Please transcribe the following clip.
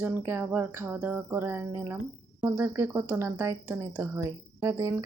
জনকে আবার খাওয়া দাওয়া করায় নিলাম। আমাদেরকে কত না দায়িত্ব নিতে হয় সারাদিন।